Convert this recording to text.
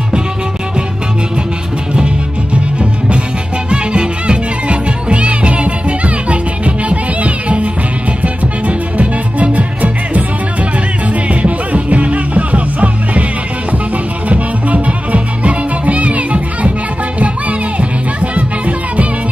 Eso no parece, van ganando los hombres. Las mujeres hasta cuando mueren, los hombres solamente.